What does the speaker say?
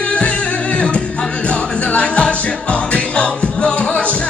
Our love is like a ship on the ocean.